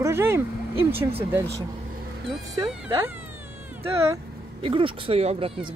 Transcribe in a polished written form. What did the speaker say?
Загружаем и мчимся дальше. Ну все, да? Да. Игрушку свою обратно.